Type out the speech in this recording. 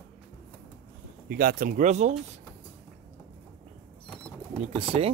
You got some grizzles. You can see.